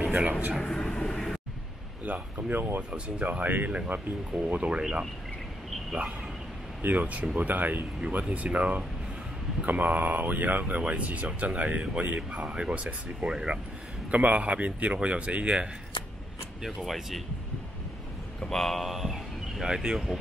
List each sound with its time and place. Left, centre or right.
0.1 s speech: right
0.7 s vehicle: centre
2.0 s speech: right
6.8 s speech: right
16.6 s a man's voice: centre
18.4 s a man's voice: centre